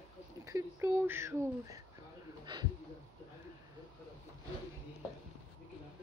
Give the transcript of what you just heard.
Kitoshos.